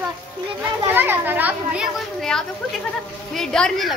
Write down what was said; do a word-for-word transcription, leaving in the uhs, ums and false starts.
चला जाता रात को, मुझे कोई आपने खुद देखा था, मुझे डर नहीं लगा।